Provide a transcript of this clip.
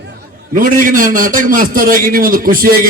ನೋಡ್ರಿ, ಈಗ ನಾನು ನಾಟಕ ಮಾಸ್ತರ್ ಆಗಿ ನೀವು ಒಂದು ಖುಷಿಯಾಗಿ.